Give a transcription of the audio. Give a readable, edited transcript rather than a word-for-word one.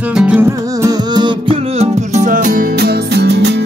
Ko'rib kulib tursam.